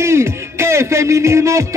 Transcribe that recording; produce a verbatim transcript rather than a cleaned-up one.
Que feminino.